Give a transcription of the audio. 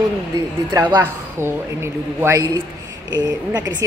De trabajo en el Uruguay, una creciente.